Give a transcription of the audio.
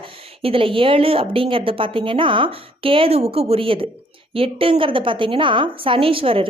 இதில் 7 அப்படிங்கிறது பார்த்திங்கன்னா கேதுவுக்கு உரியது. 8ங்கிறது பார்த்திங்கன்னா சனீஸ்வரர்.